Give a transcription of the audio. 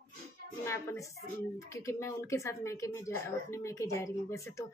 मैं अपने, क्योंकि मैं उनके साथ मैके में अपने मैके जा रही हूँ। वैसे तो।